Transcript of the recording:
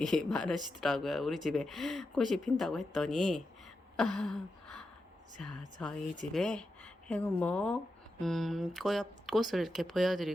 많으시더라고요. 우리 집에 꽃이 핀다고 했더니. 자, 저희 집에 행운목 꽃을 이렇게 보여드리고.